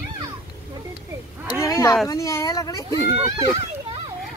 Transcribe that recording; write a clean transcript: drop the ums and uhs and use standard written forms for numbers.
अभी हाथ में नहीं आया है लकड़ी।